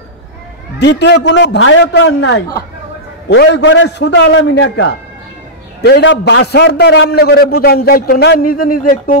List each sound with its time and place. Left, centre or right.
0.7 s a man's voice: left